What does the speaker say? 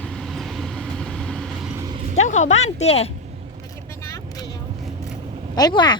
เจ้าเข้าบ้านเตี่ย ไปจะไปน้ำเดียว ไปกว่า